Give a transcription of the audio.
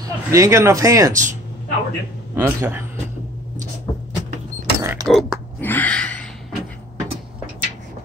You ain't got enough hands. No, we're good. Okay. All right. Oh.